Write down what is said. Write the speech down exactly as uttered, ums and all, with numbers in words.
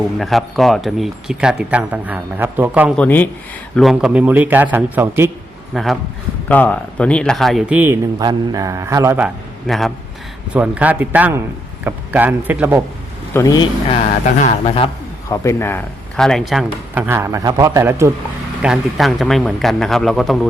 นะครับ ก็จะมีคิดค่าติดตั้งต่างหากนะครับ ตัวกล้องตัวนี้รวมกับ memory card สามสิบสองจิกนะครับ ก็ตัวนี้ราคาอยู่ที่ พันห้าร้อย บาทนะครับ ส่วนค่าติดตั้งกับการเซตระบบตัวนี้อ่าต่างหากนะครับ ขอเป็นอ่าค่าแรงช่างต่างหากนะครับ เพราะแต่ละจุดการติดตั้งจะไม่เหมือนกันนะครับ เราก็ต้องดู